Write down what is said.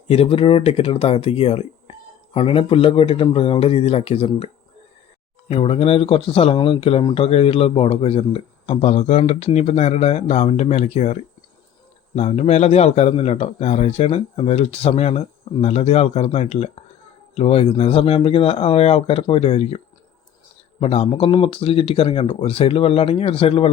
20 രൂപ ടിക്കറ്റ് എടുത്ത് അകത്തേക്ക് കയറി. അവിടെ പുല്ലൊക്കെ വെട്ടിയിട്ട് മൃഗങ്ങളുടെ രീതിയിലാക്കി വെച്ചിട്ടുണ്ട്. ഇവിടെ ഇങ്ങനെ ഒരു കുറച്ച് സ്ഥലങ്ങളും കിലോമീറ്ററൊക്കെ എഴുതിയിട്ടുള്ള ബോർഡൊക്കെ വെച്ചിട്ടുണ്ട്. അപ്പോൾ അതൊക്കെ കണ്ടിട്ട് ഇനിയിപ്പോൾ നേരെ ഡാമിന്റെ മേലേക്ക് കയറി. ഡാമിന്റെ മേലെ അധികം ആൾക്കാരൊന്നും ഇല്ല കേട്ടോ. ഞായറാഴ്ചയാണ്, എന്തായാലും ഉച്ച സമയമാണ്, എന്നാലും അധികം ആൾക്കാരൊന്നും ആയിട്ടില്ല. ചിലപ്പോൾ വൈകുന്നേരം സമയമാകുമ്പോഴേക്കും നിറയെ ആൾക്കാരൊക്കെ വരുമായിരിക്കും. അപ്പോൾ ഡാമൊക്കെ ഒന്ന് മൊത്തത്തിൽ ചുറ്റിക്കറങ്ങി കണ്ടു. ഒരു സൈഡിൽ വെള്ളമാണെങ്കിൽ ഒരു സൈഡിൽ വെള്ളം.